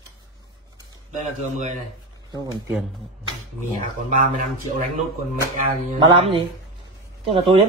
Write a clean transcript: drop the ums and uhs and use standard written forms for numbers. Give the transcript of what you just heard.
Đây là thừa 10 này. Đâu còn tiền. Mẹ còn 35 triệu đánh nốt con mẹ gì. 35 gì? Thế là tôi đến.